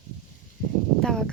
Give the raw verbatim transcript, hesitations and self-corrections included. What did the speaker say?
Так.